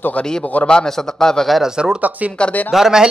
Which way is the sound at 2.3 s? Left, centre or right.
Left.